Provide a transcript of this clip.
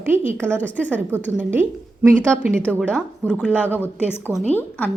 ఈ కలర్ వస్తే సరిపోతుందండి. మిగతా పిండితో కూడా మురుకుల్లాగా ఒత్తేసుకొని.